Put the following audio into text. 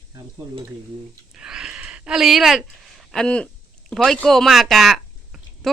สามคนมาถึง อะไรล่ะ อันพออีโก้มากะ